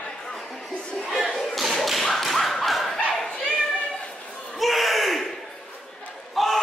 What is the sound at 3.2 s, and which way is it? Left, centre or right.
Bow-wow, left.